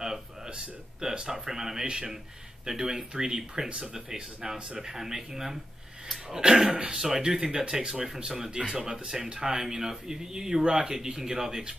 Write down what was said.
the stop frame animation, they're doing 3D prints of the faces now instead of hand making them. Oh. So I do think that takes away from some of the detail, but at the same time, you know, if you rock it, you can get all the